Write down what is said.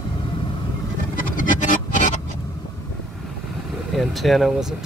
The antenna wasn't